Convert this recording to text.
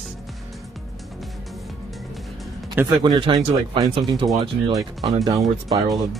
It's like when you're trying to like find something to watch and you're like on a downward spiral of